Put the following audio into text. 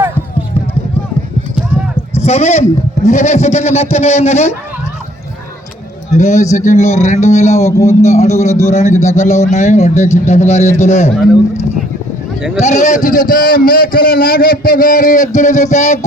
సమయం 20 సెకండ్లు మాత్రమే ఉన్నది. 20 సెకండ్లు 2100 అడుగుల దూరానికి దగ్గరలో ఉన్నాయి వడ్డే కిట్టప్ప గారి ఎద్దులు. తర్వాతి జత మేకల నాగప్ప గారి ఎద్దుల జత.